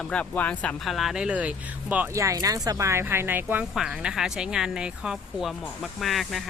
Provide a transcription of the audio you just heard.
ำหรับวางสัมภาระได้เลย เบาะใหญ่นั่งสบายภายในกว้างขวางนะคะ ใช้งานในครอบครัวเหมาะมากๆนะคะ